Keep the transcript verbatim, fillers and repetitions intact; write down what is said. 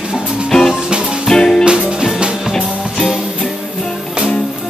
Passo sempre, want you.